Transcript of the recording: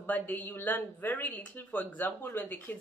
Birthday, you learn very little. For example, when the kids